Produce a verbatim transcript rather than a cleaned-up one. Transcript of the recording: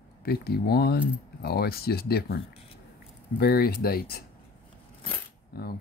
fifty-one. Oh, it's just different. Various dates.